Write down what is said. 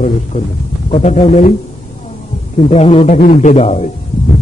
প্রবেশ করবে। কথাটা হলো এই, কিন্তু এখন ওটাকে উল্টে দেওয়া হয়েছে।